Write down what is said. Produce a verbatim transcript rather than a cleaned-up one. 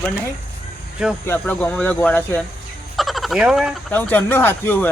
ખબર નહીં શું? કે આપણા ગામમાં બધા ગોળા છે એમ. એવું હે? તો હું ચન્નો હાથ્યો હોય.